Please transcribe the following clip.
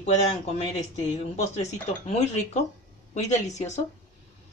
Puedan comer un postrecito muy rico, muy delicioso.